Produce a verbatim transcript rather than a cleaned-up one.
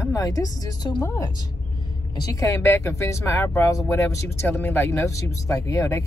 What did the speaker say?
I'm like, this is just too much. And she came back and finished my eyebrows or whatever. She was telling me, like, you know, she was like, yeah, they.